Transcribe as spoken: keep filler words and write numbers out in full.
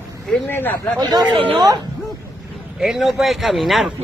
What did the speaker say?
Firme la placa. Oiga, señor. Él no puede caminar.